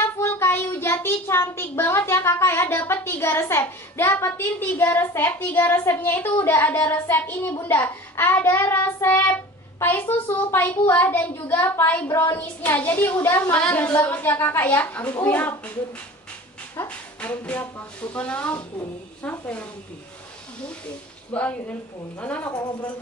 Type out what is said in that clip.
Full kayu jati, cantik banget ya kakak ya. Dapat 3 resep. Dapetin 3 resep. 3 resepnya itu udah ada resep ini bunda. Ada resep pai susu, pai buah, dan juga pai browniesnya. Jadi udah mahal banget ya kakak ya. Arumpi apa, Bun? Hah? Arumpi apa? Bukan aku. Siapa yang Arumpi? Arumpi. Mbak Ayu nelpon. Anak-anak kok ngobrol.